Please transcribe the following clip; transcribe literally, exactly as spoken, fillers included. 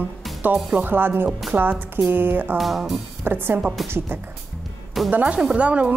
Toplo, hladni obkladki, predvsem pa počitek. V današnjem predavanju bom.